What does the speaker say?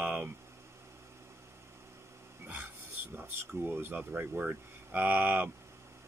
Not school is not the right word.